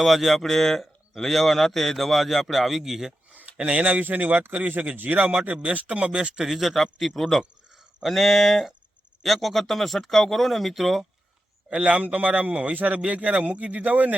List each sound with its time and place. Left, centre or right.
0.0 s a man's voice: centre
3.3 s a man's voice: right
6.1 s speech: centre
6.4 s a man's voice: centre
11.7 s a man's voice: right